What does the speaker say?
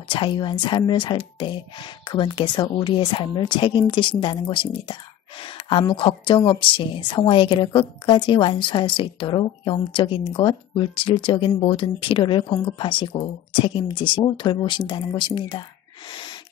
자유한 삶을 살 때 그분께서 우리의 삶을 책임지신다는 것입니다. 아무 걱정 없이 성화의 길을 끝까지 완수할 수 있도록 영적인 것, 물질적인 모든 필요를 공급하시고 책임지시고 돌보신다는 것입니다.